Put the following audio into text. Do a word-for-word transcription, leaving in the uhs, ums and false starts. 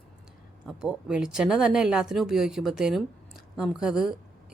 അപ്പോൾ വെളിച്ചെണ്ണ തന്നെ എല്ലാത്തിനും ഉപയോഗിക്കുമ്പോഴത്തേനും നമുക്കത്.